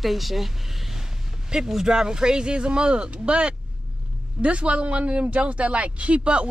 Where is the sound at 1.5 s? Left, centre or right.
Centre.